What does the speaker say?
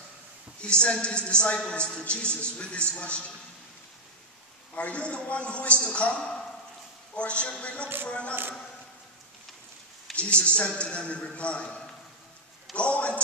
He sent his disciples to Jesus with this question: "Are you the one who is to come, or should we look for another?" Jesus said to them in reply, "Go and